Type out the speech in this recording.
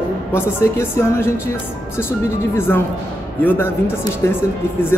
Possa ser que esse ano a gente se subir de divisão e eu dar 20 assistências e fizer.